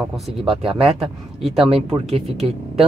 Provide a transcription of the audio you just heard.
Não consegui bater a meta e também porque fiquei